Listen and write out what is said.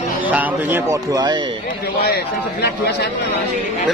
Sampingnya podo ae. Podo wae, sing sebelah 21, Mas.